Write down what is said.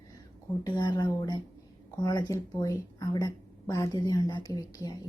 കൂട്ടുകാരുടെ കൂടെ കോളേജിൽ പോയി അവിടെ ബാധ്യതയുണ്ടാക്കി വെക്കുക.